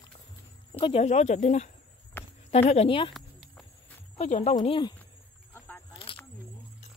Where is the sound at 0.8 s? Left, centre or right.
Left.